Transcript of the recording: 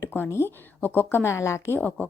పెట్టుకొని ఒక్కొక్క మేళాకి ఒక్కొక్క.